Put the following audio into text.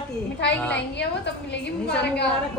मिठाई खिलाएंगी वो, तब मिलेगी मुबारक।